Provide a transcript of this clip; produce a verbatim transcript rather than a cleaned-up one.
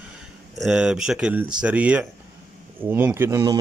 بشكل سريع، وممكن انه.